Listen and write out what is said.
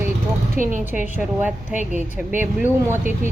ચોકઠીની છે શરૂઆત થઈ ગઈ છે. બે બ્લુ મોતીથી.